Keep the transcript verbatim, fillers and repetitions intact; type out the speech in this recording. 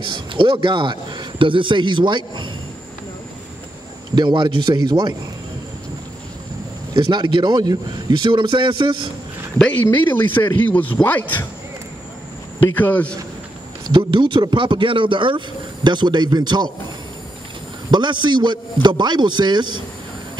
Or God. Does it say he's white? Then why did you say he's white? It's not to get on you. You see what I'm saying, sis? They immediately said he was white because due to the propaganda of the earth, that's what they've been taught. But let's see what the Bible says.